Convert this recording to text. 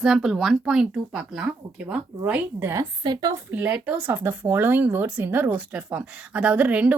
Example 1.2 பார்க்கலாம், ஓகேவா? Write the set of letters of the following words in the roster form. அதாவது ரெண்டு.